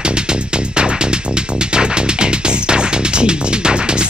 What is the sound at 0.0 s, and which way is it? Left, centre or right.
Music, right.